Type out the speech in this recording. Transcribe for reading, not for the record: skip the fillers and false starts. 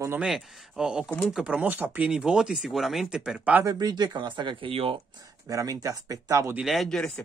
Secondo me ho comunque promosso a pieni voti sicuramente per Paperbridge, che è una saga che io veramente aspettavo di leggere, se